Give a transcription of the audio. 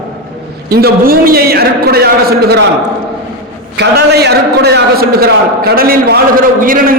இந்த பூமியை அருட்கொடையாக சொல்லுகிறான். கடலை அருட்கொடையாக சொல்லுகிறான். கடலில் வாழுகிற உயிரினங்கள்.